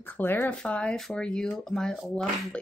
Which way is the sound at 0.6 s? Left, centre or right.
Centre.